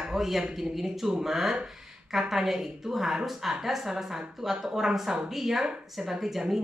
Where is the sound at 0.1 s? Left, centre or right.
Centre.